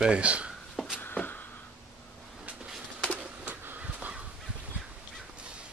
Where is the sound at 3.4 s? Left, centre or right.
Right.